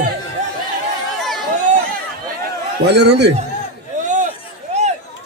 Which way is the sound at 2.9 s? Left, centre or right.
Right.